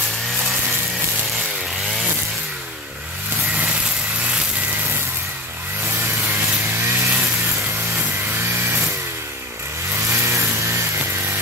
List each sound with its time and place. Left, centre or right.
5.9 s a sound: right
7.9 s music: right
8.6 s vehicle: right
10.0 s chainsaw: right